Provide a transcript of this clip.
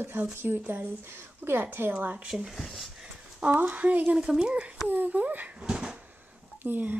Look how cute that is. Look at that tail action. Aw, are you gonna come here? You gonna come here? Yeah.